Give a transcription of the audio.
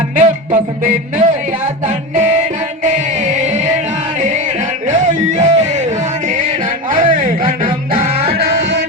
பசுந்தேன்னு. தன்னே நன்னே நானே நன்னே நானே நன்னே கண்ணம் தானே.